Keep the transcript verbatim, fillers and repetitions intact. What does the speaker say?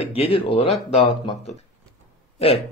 Gelir olarak dağıtmaktadır. Evet.